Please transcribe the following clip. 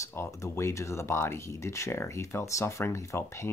The wages of the body he did share. He felt suffering, he felt pain.